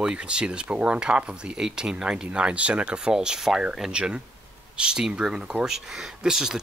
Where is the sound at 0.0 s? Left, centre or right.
Centre.